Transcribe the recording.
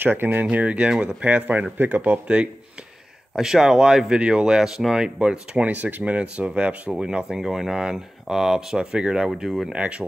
Checking in here again with a Pathfinder pickup update. I shot a live video last night, but it's 26 minutes of absolutely nothing going on. So I figured I would do an actual